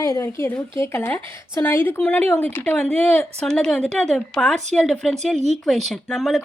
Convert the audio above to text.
இது வரைக்கும் எதுவும் கேட்கல. ஸோ நான் இதுக்கு முன்னாடி உங்ககிட்ட வந்து சொன்னது வந்துட்டு அது partial differential equation. நம்மளுக்கு.